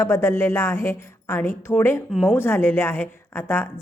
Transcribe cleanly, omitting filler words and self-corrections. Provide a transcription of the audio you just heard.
बदललेला आहे आणि थोडे मऊ झालेले आहे. आता.